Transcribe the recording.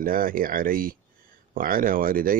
الله عليه وعلى والديه.